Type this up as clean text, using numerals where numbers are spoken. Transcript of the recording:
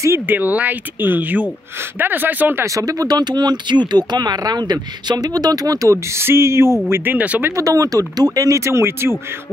See the light in you. That is why sometimes some people don't want you to come around them. Some people don't want to see you within them. Some people don't want to do anything with you.